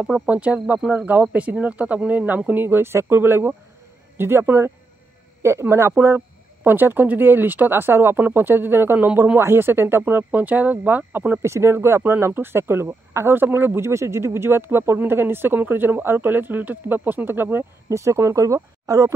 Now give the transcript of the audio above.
আপোনাৰ পঞ্চায়ত বা আপোনাৰ গাঁৱৰ প্ৰেচিডেণ্টৰ তাত আপুনি নামখিনি গৈ চেক কৰিব লাগিব। যদি আপোনাৰ মানে আপোনাৰ পঞ্চায়তখন যদি এই লিষ্টত আছে আৰু আপোনাৰ পঞ্চায়ত যদি এনেকুৱা নম্বৰসমূহ আহি আছে, তেন্তে আপোনাৰ পঞ্চায়তত বা আপোনাৰ প্ৰেচিডেণ্টত গৈ আপোনাৰ নামটো চেক কৰি ল'ব। আশা কৰিছোঁ আপোনালোকে বুজি পাইছে। যদি বুজি পোৱাত কিবা প্ৰব্লেম থাকে, নিশ্চয় কমেণ্ট কৰি জনাব আৰু টয়লেট ৰিলেটেড কিবা প্ৰশ্ন থাকিলে আপুনি নিশ্চয় কমেণ্ট কৰিব। আৰু।